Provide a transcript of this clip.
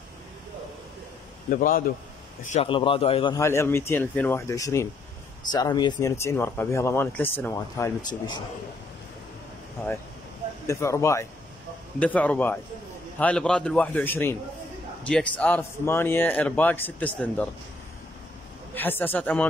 البرادو، عشاق البرادو أيضا، هاي L 200 2021 سعرها 192 ورقة، بها ضمان 3 سنوات. هاي المتسوبيشي، هاي دفع رباعي، دفع رباعي. هاي البرادو ال 21 GXR 8 ارباك 6 سلندر، حساسات امامية.